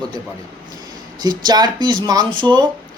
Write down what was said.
হতে পারে। সেই 4 পিস মাংস।